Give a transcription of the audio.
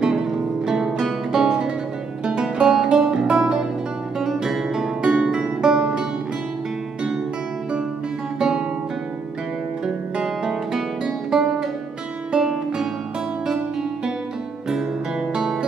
(no speech)